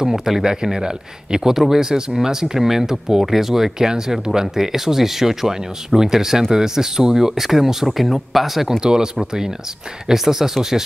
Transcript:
Mortalidad general y 4 veces más incremento por riesgo de cáncer durante esos 18 años. Lo interesante de este estudio es que demostró que no pasa con todas las proteínas. Estas asociaciones